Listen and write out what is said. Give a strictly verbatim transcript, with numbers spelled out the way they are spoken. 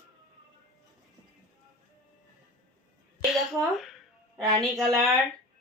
এই দেখো রানী কালার।